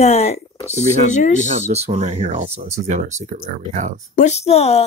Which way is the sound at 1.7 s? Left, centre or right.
Right.